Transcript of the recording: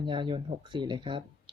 ยน 64 เลยครับ